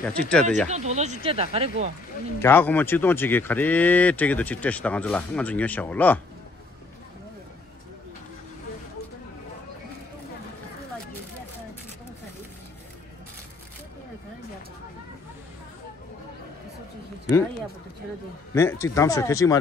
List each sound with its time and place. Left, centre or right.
0.0 s speech: centre
0.7 s speech: centre
2.4 s speech: centre
18.5 s speech: centre